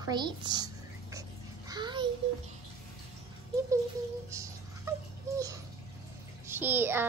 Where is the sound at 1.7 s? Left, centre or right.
Centre.